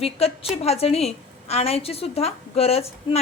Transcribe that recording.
विकतची भाजणी आणायची सुद्धा गरज नाही.